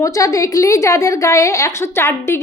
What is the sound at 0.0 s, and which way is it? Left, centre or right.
A woman's voice, left.